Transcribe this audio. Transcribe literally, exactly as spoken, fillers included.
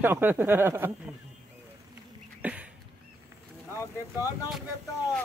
नाग देवता, नाग देवता।